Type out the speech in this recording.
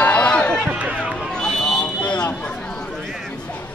To je nápad.